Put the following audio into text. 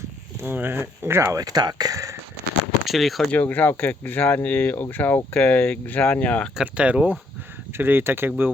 Grzałek, tak. Czyli chodzi o grzałkę grzania karteru, czyli tak jak był.